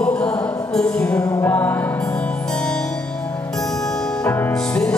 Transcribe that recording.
Up with your wife.